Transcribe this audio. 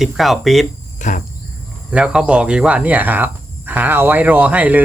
19 ปี๊บ ครับ แล้วเขาบอกอีกว่าเนี่ยหาเอาไว้รอให้เลย